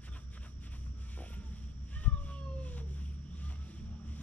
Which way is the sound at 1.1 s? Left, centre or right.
Left.